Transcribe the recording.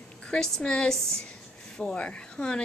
Christmas, for Hanukkah.